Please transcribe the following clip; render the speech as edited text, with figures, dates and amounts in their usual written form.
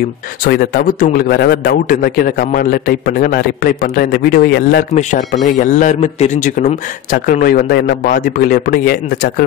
So இதை தவிர்த்து உங்களுக்கு வேறு ஏதாவது டவுட் இருந்தால் கீழே கமெண்ட்ல டைப் பண்ணுங்கள், நான் ரிப்ளை பண்ணுறேன். இந்த வீடியோவை எல்லாருக்குமே ஷேர் பண்ணுங்கள், எல்லாருமே தெரிஞ்சுக்கணும் சக்கரை நோய் வந்தால் என்ன பாதிப்புகள் ஏற்படும், ஏன் இந்த சக்கரை.